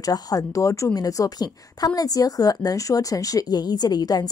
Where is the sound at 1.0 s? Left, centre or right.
Left.